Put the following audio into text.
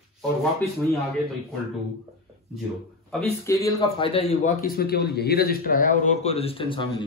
और वापस वहीं आ गए तो इक्वल टू 0। अब इस केवीएल का फायदा ये हुआ कि इसमें केवल यही रजिस्टर है और कोई रेजिस्टेंस शामिल नहीं।